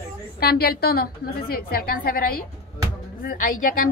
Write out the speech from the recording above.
Cambia el tono, no sé si se alcanza a ver ahí. Entonces ahí ya cambia.